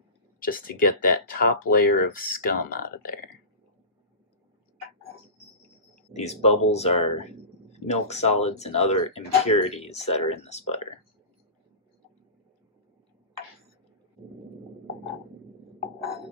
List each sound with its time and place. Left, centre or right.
0.4 s speech: left
6.1 s speech: left